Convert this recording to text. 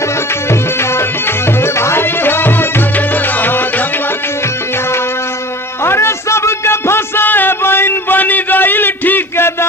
अरे सबके फंसाए बहन बनी गईल ठेकेदार।